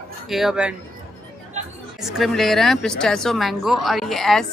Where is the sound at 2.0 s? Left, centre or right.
Centre.